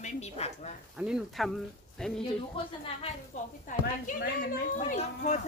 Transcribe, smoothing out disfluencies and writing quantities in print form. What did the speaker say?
ไม่มีผักละ อันนี้หนูทำไอ้นี่ เดี๋ยวดูโฆษณาให้ดูบอกพี่ตาย ไม่ ไม่ต้องโฆษ